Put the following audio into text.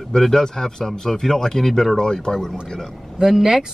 But it does have some, so if you don't like any bitter at all, you probably wouldn't want to get up. The next